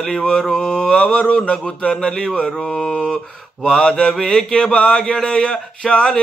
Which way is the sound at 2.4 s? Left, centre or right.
Centre.